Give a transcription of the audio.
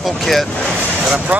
Kit that I'm probably